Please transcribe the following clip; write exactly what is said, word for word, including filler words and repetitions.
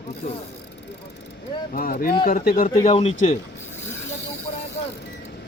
हाँ, रील करते करते जाओ नीचे.